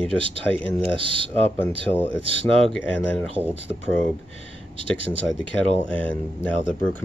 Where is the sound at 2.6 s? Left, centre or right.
Centre.